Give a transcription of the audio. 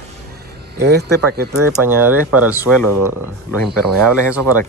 Este paquete de pañales para el suelo, los impermeables, eso para